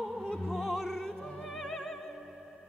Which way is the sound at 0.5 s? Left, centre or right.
Centre.